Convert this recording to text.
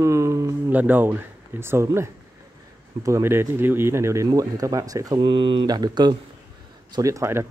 Lần đầu này, đến sớm này, vừa mới đến thì lưu ý là nếu đến muộn thì các bạn sẽ không đạt được cơm. Số điện thoại đặt.